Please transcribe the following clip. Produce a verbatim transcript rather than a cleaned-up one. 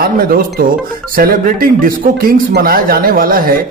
में दोस्तों celebrating disco Kings मनाया जाने वाला है।